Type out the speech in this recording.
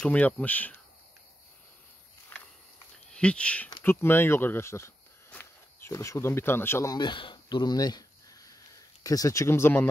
Tutumu yapmış. Hiç tutmayan yok arkadaşlar. Şöyle şuradan bir tane açalım bir. Durum ne? Kese çıkım zamanları.